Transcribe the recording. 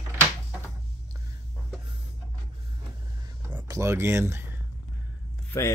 I'll plug in the fan.